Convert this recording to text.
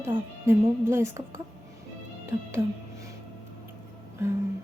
Немов блискавка. Тобто.